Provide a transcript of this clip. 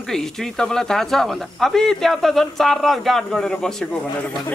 History तपाईँलाई थाहा छ भन्दा अबि त्यहाँ त झन् 4 रात गाँठ गरेर बसेको भनेर भन्यो।